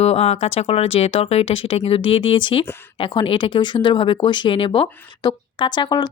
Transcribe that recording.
কাঁচা কলার যে তরকারিটা সেটা কিন্তু দিয়ে দিয়েছি। এখন এটাকেও সুন্দরভাবে কষিয়ে নেব। তো কাঁচা কলার।